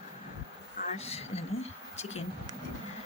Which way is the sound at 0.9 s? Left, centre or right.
Left.